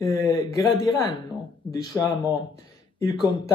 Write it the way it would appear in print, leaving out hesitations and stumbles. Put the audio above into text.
gradiranno, diciamo, il contatto.